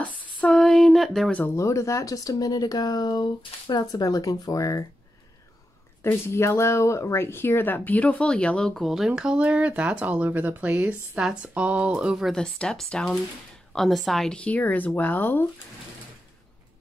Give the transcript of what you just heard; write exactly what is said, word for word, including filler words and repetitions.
Sign. There was a load of that just a minute ago. What else am I looking for? There's yellow right here, that beautiful yellow golden color. That's all over the place. That's all over the steps down on the side here as well.